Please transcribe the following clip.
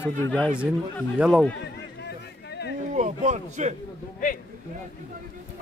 To the guys in yellow.